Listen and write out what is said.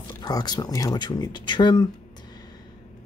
Approximately how much we need to trim.